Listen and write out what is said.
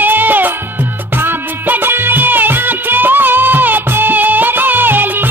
ख्वाब सजाए आंखें तेरे लिए।